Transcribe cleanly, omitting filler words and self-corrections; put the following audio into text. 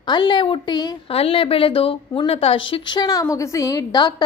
ಅಲ್ಲೇ ಹುಟ್ಟಿ ಅಲ್ಲೇ ಬೆಳೆದು ಉನ್ನತ ಶಿಕ್ಷಣ ಮುಗಿಸಿ ಡಾಕ್ಟರ್.